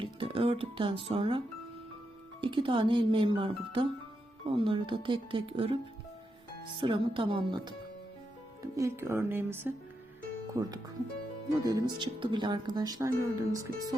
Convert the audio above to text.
Birlikte ördükten sonra iki tane ilmeğim var burada. Onları da tek tek örüp sıramı tamamladım. İlk örneğimizi kurduk. Modelimiz çıktı bile arkadaşlar. Gördüğünüz gibi.